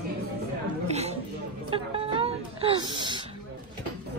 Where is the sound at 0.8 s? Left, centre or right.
Right.